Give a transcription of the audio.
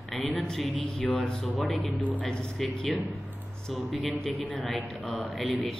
And in a 3D here, so what I can do, I'll just click here. So you can take in a right elevation.